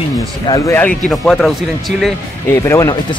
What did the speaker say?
Alguien que nos pueda traducir en Chile, pero bueno, este es